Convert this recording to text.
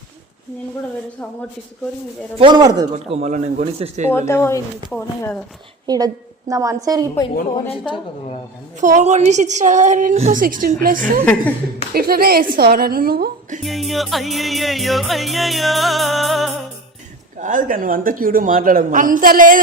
నేను కూడా వేరే సాంగ్ కొట్టించుకొని వేరే ఫోన్ పడుతుంది, పట్టుకో. మళ్ళీ నేను కొనిచ్చే స్టేజ్. పోతే పోయింది ఫోనే కదా. ఈడ నా మనసు ఎరిగిపోయింది. ఫోన్ ఎంత ఫోన్ కొనేసి ఇచ్చిన కదా నీకు 16+. ఇట్లనే చేస్తావు నన్ను నువ్వు? కాదు కానీ నువ్వు అంత క్యూట్ మాట్లాడకు మళ్ళా. అంత లేదు.